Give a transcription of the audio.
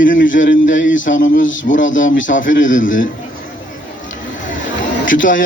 Binin üzerinde insanımız burada misafir edildi. Kütahya.